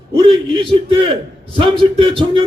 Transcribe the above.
우리 20대, 30대 청년.